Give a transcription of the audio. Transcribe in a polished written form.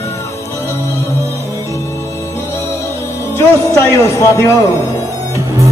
जोस चाहियो साथी हो।